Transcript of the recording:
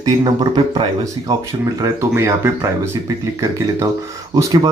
3 number पे privacy का option मिल रहा है, तो मैं यहाँ पे प्राइवेसी पे क्लिक करके लेता हूँ। उसके बाद।